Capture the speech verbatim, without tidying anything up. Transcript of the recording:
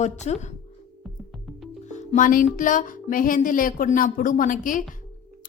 మన ఇంట్లో మెహందీ లేకున్నప్పుడు మనకి.